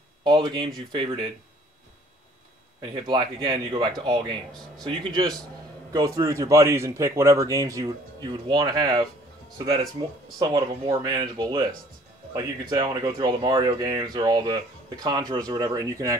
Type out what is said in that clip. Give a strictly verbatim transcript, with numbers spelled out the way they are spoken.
All the games you favorited, and hit black again, you go back to all games. So you can just go through with your buddies and pick whatever games you would, you would wanna have so that it's more, somewhat of a more manageable list. Like you could say, I wanna go through all the Mario games or all the, the Contras or whatever, and you can actually